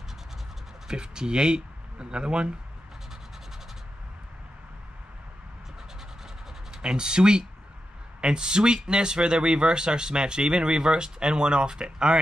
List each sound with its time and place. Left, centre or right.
0.8 s speech: centre
6.8 s speech: right